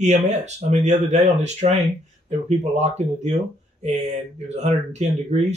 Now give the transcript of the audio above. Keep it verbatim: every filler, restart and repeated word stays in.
E M S. I mean, the other day on this train, there were people locked in the deal, and it was a hundred and ten degrees.